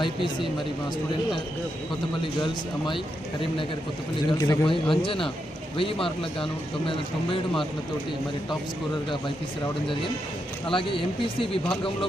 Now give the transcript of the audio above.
BiPC మరి మా student Kothapalli girls అమ్మాయి, కరీంనగర్ కొత్తపల్లి గర్ల్స్ అమ్మాయి అంజన 1000 మార్కులకు గాను 997 మార్కులతోటి మరి టాప్ స్కోరర్గా బైపీసీ రావడం జరిగింది. అలాగే ఎంపీసీ విభాగంలో.